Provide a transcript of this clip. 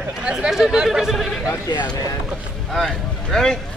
My special mud wrestling. Fuck yeah, man. All right, ready?